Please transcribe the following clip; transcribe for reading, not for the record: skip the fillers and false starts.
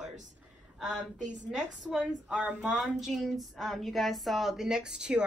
These next ones are mom jeans. You guys saw the next two.